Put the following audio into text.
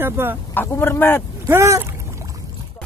Siapa? Aku mermaid. Hah?